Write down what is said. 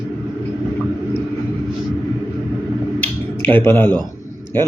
Ay, panalo.